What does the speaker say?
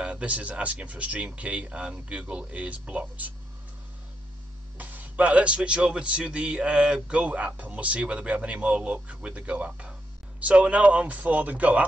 This is asking for a stream key and Google is blocked. Right, let's switch over to the Go app and we'll see whether we have any more luck with the Go app. So we're now on for the Go app.